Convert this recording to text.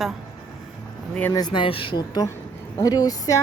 Але я не знаю, що то. Грюся.